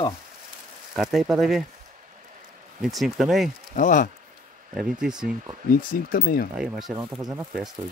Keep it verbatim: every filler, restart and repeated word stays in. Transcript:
Ó. Cata aí pra nós ver. vinte e cinco também? Olha lá. É vinte e cinco. vinte e cinco também, ó. Aí, o Marcelão tá fazendo a festa hoje.